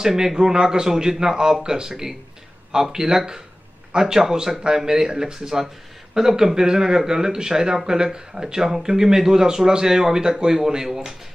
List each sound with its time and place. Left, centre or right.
0.0 s speech: centre